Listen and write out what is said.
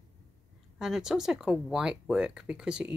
And it's also called whitework because it